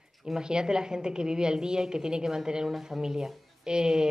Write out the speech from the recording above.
Imagínate la gente que vive al día y que tiene que mantener una familia.